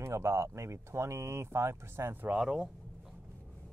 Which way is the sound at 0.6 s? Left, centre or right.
Right.